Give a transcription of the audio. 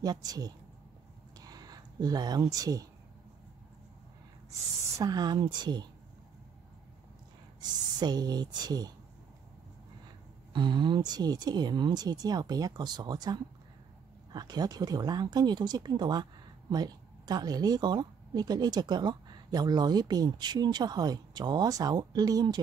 一次、兩次、三次、四次、五次，織完五次之後，俾一個鎖針，嚇，翹一翹條冷，跟住到織邊度啊？咪隔離呢個咯，呢隻腳咯，由裏邊穿出去，左手黏住。